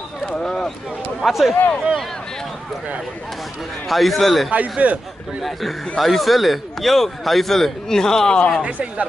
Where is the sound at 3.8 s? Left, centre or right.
Centre.